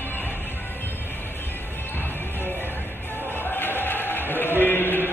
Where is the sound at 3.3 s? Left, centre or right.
Left.